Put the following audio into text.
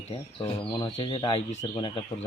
তো মনে হচ্ছে যে এটা আইবিসের কোনো একটা।